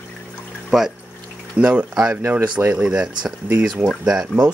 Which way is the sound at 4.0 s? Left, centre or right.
Centre.